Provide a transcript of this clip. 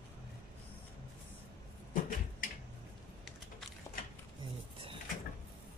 Eight.